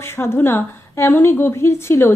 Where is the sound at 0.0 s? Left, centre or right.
Left.